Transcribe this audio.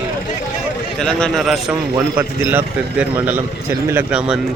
తెలంగాణ రాష్ట్రం వనపర్తి జిల్లా పెబ్బేరు మండలం చెల్మిల గ్రామానికి.